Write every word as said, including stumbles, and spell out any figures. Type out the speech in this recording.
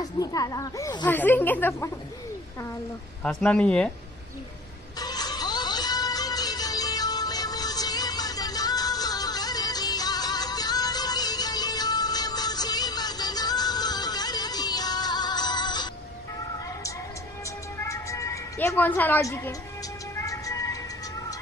निकाला, हंसेंगे तो हाँ लो। हंसना नहीं है। ये कौन सा लॉजिक है?